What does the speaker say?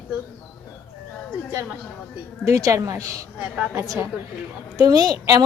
তো 2-4 মাসের মধ্যেই। 2-4 মাস। হ্যাঁ, তাড়াতাড়ি আচ্ছা। বিয়ে করে ফেলবো। তুমি এমন।